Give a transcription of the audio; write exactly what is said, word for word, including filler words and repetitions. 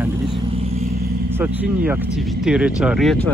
Anglisy, satria ny activité rehetrarehetra.